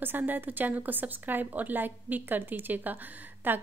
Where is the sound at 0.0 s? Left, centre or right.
Right.